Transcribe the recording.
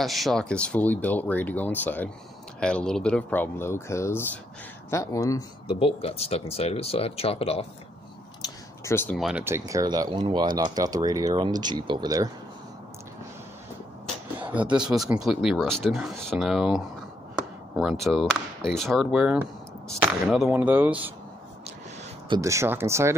That shock is fully built, ready to go inside. Had a little bit of a problem though, because that one, the bolt got stuck inside of it, so I had to chop it off. Tristan wound up taking care of that one while I knocked out the radiator on the Jeep over there. But this was completely rusted, so now run to Ace Hardware, snag another one of those, put the shock inside.